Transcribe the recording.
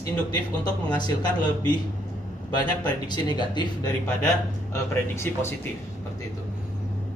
Induktif untuk menghasilkan lebih banyak prediksi negatif daripada prediksi positif, seperti itu.